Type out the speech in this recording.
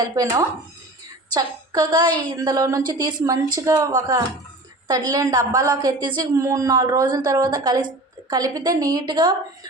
కలిపాను. చక్కగా ఇందులో నుంచి తీసి మంచిగా ఒక తడిలేని డబ్బాలోకి ఎత్తేసి 3-4 రోజుల తర్వాత కలిపితే నీట్గా.